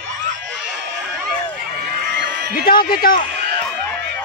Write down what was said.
Gicho, Gicho.